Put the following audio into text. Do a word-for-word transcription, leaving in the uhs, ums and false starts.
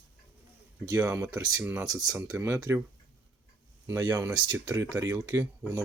Діаметр сімнадцять сантиметрів. В наявності три тарілки. В